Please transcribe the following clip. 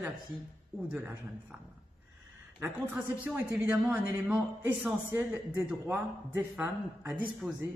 La fille ou de la jeune femme. La contraception est évidemment un élément essentiel des droits des femmes à disposer.